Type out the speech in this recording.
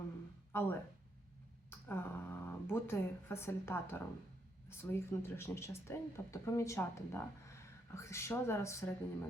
Але бути фасилітатором своїх внутрішніх частин, тобто помічати, да, що зараз всередині мене.